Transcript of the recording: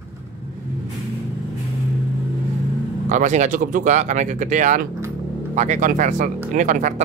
Kalau masih nggak cukup juga karena kegedean, pakai konverter. Ini konverter.